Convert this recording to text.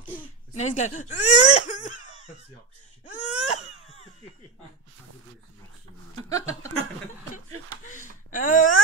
No, he's going. That's the oxygen. I could use some oxygen right now.